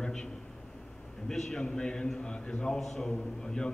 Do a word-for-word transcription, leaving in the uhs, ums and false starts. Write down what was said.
Direction. And this young man uh, is also a young